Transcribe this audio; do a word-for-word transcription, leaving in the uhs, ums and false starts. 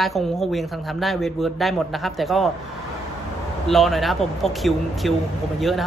ของผมยังทำทำได้เวทเวิร์ดได้หมดนะครับ แต่ก็ รอหน่อยนะครับผมเพราะคิวคิวผมมันเยอะนะครับ